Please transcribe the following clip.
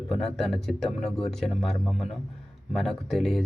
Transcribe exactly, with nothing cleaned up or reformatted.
చొప్పున తన చిత్తమును గూర్చిన మర్మమును మనకు తెలియ.